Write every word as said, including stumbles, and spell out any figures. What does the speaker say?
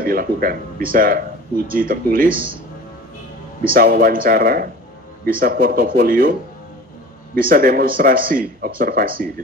Dilakukan. Bisa uji tertulis, bisa wawancara, bisa portofolio, bisa demonstrasi observasi.